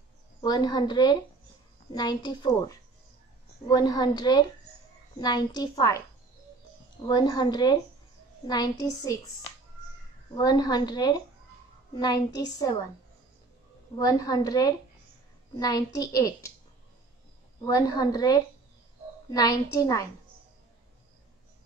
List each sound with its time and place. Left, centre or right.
0.4 s a woman's voice: centre
10.3 s a woman's voice: centre
13.9 s a woman's voice: centre
17.6 s a woman's voice: centre